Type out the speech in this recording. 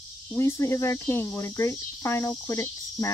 Weasley is our king. What a great final Quidditch match.